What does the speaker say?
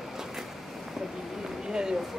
Fordi vi havde jo.